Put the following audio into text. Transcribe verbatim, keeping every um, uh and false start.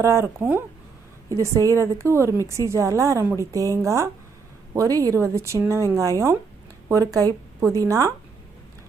இருக்கும். இது செய்கிறதுக்கு ஒரு மிக்சி ஜாரில் அரை முடி தேங்காய், ஒரு இருபது சின்ன வெங்காயம், ஒரு கை புதினா.